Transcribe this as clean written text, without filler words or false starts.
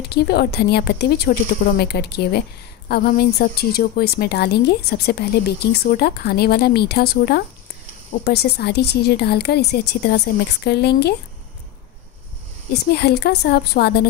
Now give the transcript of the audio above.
किए हुए और धनिया पत्ते भी छोटे टुकड़ों में कट किए हुए। अब हम इन सब चीज़ों को इसमें डालेंगे। सबसे पहले बेकिंग सोडा, खाने वाला मीठा सोडा, ऊपर से सारी चीज़ें डालकर इसे अच्छी तरह से मिक्स कर लेंगे। इसमें हल्का सा आप स्वाद।